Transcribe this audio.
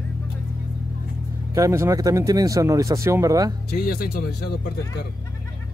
Cabe mencionar que también tiene insonorización, ¿verdad? Sí, ya está insonorizado parte del carro.